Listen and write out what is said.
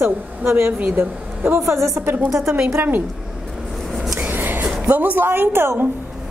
Na minha vida? Eu vou fazer essa pergunta também pra mim. Vamos lá, então.